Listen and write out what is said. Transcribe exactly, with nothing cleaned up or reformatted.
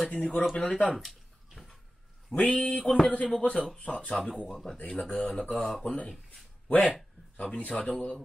Hindi ko raw pinalitan. May kunti na sa ibaba sa, sa- sabi ko kagad, eh, nag, nagka, na eh. We, sabi ni Sajang,